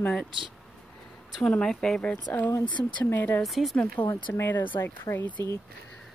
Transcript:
Much. It's one of my favorites. Oh, and some tomatoes. He's been pulling tomatoes like crazy.